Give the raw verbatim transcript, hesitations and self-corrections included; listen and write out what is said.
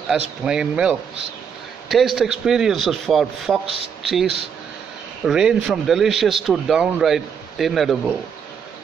As plain milks. Taste experiences for fox cheese range from delicious to downright inedible.